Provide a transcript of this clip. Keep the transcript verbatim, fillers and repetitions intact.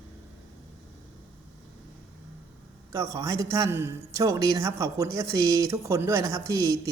ก็ขอให้ทุกท่านโชคดีนะครับ ขอบคุณ เอฟ ซี ทุกคนด้วยนะครับที่ติด